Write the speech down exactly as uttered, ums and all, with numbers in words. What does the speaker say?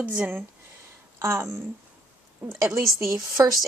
And um, at least the first